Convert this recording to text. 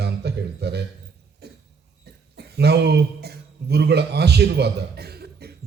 ಅಂತ ಹೇಳ್ತಾರೆ. ನಾವು ಗುರುಗಳ ಆಶೀರ್ವಾದ.